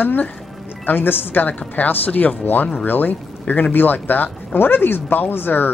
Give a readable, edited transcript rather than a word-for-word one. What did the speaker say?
I mean, this has got a capacity of one, really? You're gonna be like that? And what are these Bowser